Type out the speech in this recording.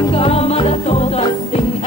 Gammel.